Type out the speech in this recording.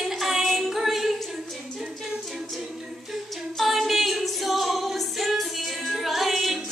Angry. I'm being so sincere right.